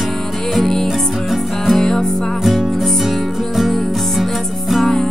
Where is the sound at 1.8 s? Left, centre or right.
Centre.